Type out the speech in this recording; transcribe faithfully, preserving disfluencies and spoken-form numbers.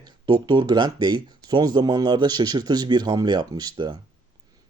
Doktor Grantley son zamanlarda şaşırtıcı bir hamle yapmıştı.